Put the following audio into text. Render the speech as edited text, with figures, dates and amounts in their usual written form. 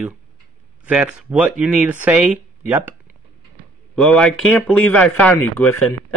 That's what you need to say? Yep. Well, I can't believe I found you, Griffin.